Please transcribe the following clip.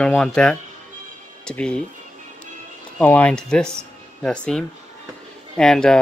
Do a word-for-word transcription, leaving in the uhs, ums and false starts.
Gonna want that to be aligned to this, the seam. And uh,